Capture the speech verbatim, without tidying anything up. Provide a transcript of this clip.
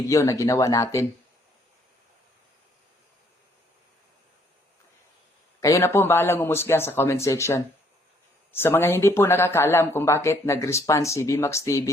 Video na ginawa natin. Kayo na po ang bahalang humusga sa comment section. Sa mga hindi po nakakaalam kung bakit nag-respond si B-Max T V.